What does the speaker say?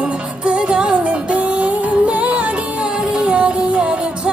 뜨거운 눈빛 내 여기 여기 여기 여기.